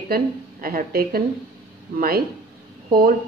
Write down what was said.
I have taken my whole